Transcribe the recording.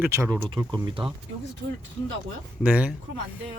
교차로로 돌 겁니다. 여기서 돈다고요? 네. 그럼 안 돼요.